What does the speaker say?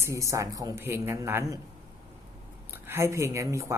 สีสันของเพลงนั้นๆ ให้เพลงนั้นมีความ